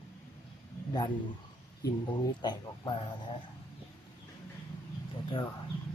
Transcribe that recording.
ดันหินตรงนี้แตกออกมานะฮะ แล้วก็